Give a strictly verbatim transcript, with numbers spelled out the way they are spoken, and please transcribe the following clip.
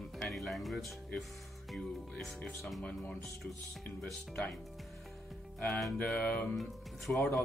any language if you if, if someone wants to invest time. And um, throughout all.